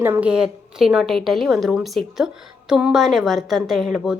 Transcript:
ನಮಗೆ 308ಲ್ಲಿ ಒಂದು ರೂಮ್ ಸಿಕ್ತು. ತುಂಬಾ ವರ್ತ್ ಅಂತ ಹೇಳ್ಬೋದು.